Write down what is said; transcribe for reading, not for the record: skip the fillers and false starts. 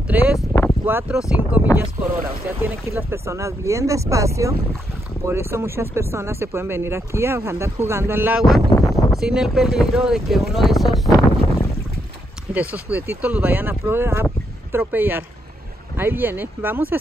3, 4, 5 millas por hora. O sea, tienen que ir las personas bien despacio. Por eso muchas personas se pueden venir aquí a andar jugando en el agua sin el peligro de que uno de esos juguetitos los vayan a atropellar. Ahí viene. Vamos a